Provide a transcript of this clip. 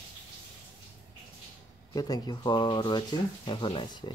Okay, thank you for watching. Have a nice day.